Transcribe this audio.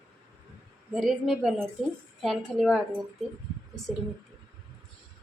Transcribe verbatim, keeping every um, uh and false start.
घरीच मी बनवते, फॅनखाली वाळत घालते कसुरी मेथी.